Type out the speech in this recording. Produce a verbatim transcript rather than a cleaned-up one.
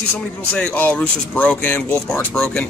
See so many people say, oh, Rooster's broken, Wolfbark's broken.